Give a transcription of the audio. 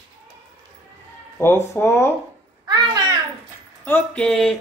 O for Orange. Okay.